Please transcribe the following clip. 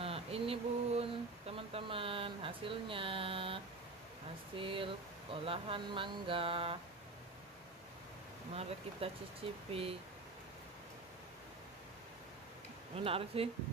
Nah, ini bun, teman-teman, hasilnya, hasil olahan mangga. Mari kita cicipi. Enak sih.